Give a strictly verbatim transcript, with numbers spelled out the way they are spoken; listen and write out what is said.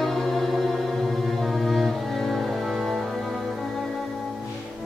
(no speech)